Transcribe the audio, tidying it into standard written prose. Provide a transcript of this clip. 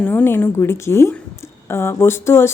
నేను గుడికి వస్తూ.